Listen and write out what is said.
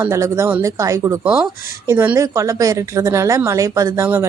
அந்த அளவுக்கு தான் வந்து காய் கொடுக்கும். இது வந்து கொல்லை பயிரிட்டுறதுனால மழையை பார்த்து தாங்க.